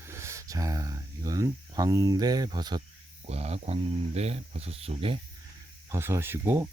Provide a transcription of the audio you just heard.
자, 이건 광대버섯과 광대버섯 속에 버섯이고,